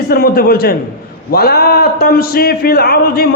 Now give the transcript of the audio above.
মধ্যে বলছেন, ওয়ালা তামশি ফিল আরজি।